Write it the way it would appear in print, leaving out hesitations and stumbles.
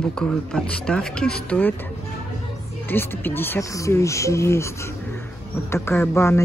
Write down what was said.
Буковые подставки стоят 350 рублей. Все еще есть вот такая баночка.